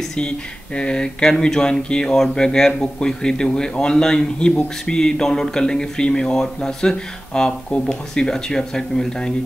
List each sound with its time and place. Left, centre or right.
0.7 s speech: centre